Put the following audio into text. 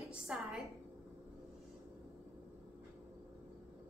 Each side.